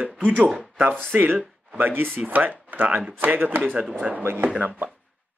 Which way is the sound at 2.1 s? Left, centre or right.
Right.